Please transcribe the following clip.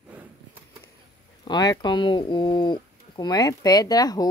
Olha como é pedra.